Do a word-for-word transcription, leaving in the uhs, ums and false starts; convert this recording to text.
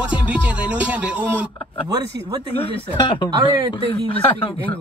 What is he? What did he just say? I don't, I don't even think he was speaking English.